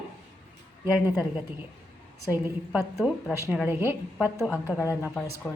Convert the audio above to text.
ಎರಡನೇ ತರಗತಿಗೆ. ಸೊ ಇಲ್ಲಿ 20 ಪ್ರಶ್ನೆಗಳಿಗೆ 20 ಅಂಕಗಳನ್ನು ಬಳಸ್ಕೊಂಡು.